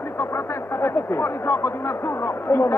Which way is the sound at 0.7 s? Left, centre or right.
Left.